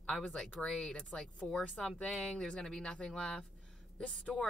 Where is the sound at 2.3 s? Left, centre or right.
Left.